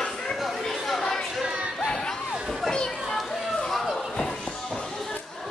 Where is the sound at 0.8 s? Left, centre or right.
Centre.